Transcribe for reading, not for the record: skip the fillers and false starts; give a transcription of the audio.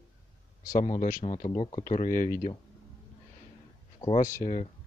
Самый удачный мотоблок, который я видел. В классе.